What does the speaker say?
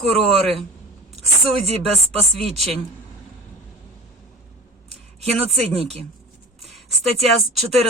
Прокурори, судді без посвідчень, геноцидники. Стаття 4.